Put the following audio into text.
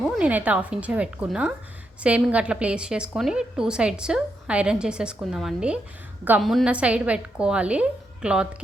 నేనైతే హాఫ్ ఇంచే పెట్టుకున్నా. సేమ్ ఇంకా అట్లా ప్లేస్ చేసుకొని 2 సైడ్స్ ఐరన్ చేసేసుకుందామండి. గమ్మున్న సైడ్ పెట్టుకోవాలి క్లాత్కి.